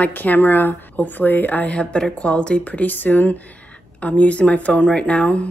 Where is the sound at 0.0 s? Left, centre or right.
Left.